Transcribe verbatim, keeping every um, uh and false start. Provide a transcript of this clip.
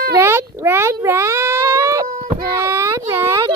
Red, red, red, red, red.